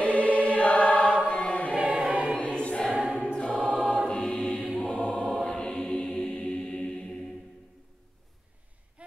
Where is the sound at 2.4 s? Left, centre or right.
Left.